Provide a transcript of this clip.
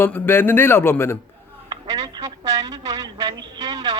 Beğendin değil ablam benim. Evet, çok beğendik, o yüzden isteyen de